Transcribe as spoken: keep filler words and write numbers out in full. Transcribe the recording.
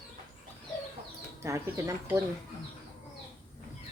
สากินจะน้ำข้น